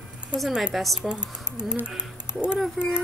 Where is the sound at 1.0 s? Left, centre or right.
Centre.